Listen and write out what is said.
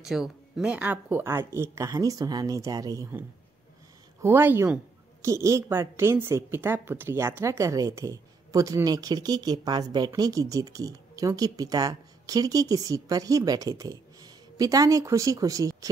बच्चों, मैं आपको आज एक कहानी सुनाने जा रही हूँ। हुआ यूं कि एक बार ट्रेन से पिता पुत्र यात्रा कर रहे थे। पुत्र ने खिड़की के पास बैठने की जिद की, क्योंकि पिता खिड़की की सीट पर ही बैठे थे। पिता ने खुशी खुशी।